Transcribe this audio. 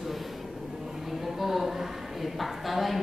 Muy poco pactada y